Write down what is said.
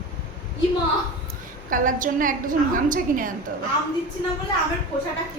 ইমা। কালার জন্য এক ডজন গামছা কিনে আনতে হবে। আম দিচ্ছি না বলে আমের খোসাটা।